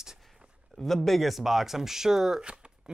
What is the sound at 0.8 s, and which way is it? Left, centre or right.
Speech, centre.